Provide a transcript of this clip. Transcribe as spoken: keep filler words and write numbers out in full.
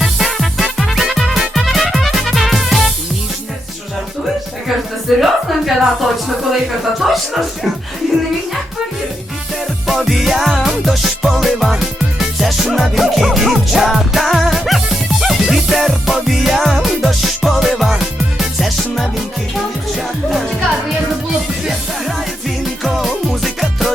Що, жартуєш? Я кажу, та серйозно? Він каже, да, точно, коли я кажу, та точно ж? Він не міг ніяк повірити. Вітер повіяв, дощ полива, це ж на вінки дівчата. Вітер повіяв, дощ полива, це ж на вінки дівчата. Чекай, бо я забула. Я заграю дзвінко, музика.